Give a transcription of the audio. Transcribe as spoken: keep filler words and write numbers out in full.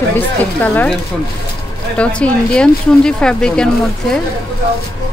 Biscuit colour, এটা হচ্ছে Indian চুনরি ফ্যাব্রিকের মধ্যে।